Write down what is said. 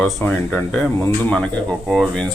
కోసం ఏంటంటే ముందు మనకి కోకో బీన్స్.